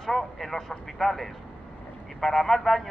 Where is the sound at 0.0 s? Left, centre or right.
Centre.